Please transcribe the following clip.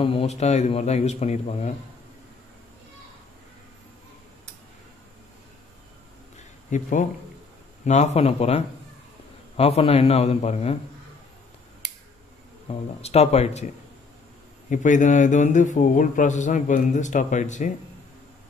மோஸ்ட்டாக இது மாதிரி தான் யூஸ் பண்ணியிருப்பாங்க. இப்போது நான் ஆஃப் பண்ண போகிறேன். ஆஃப் பண்ணால் என்ன ஆகுதுன்னு பாருங்கள். அவ்வளோதான், ஸ்டாப் ஆகிடுச்சு. இப்போ இது வந்து ஹோல் ப்ராசஸும் இப்போ வந்து ஸ்டாப் ஆகிடுச்சு.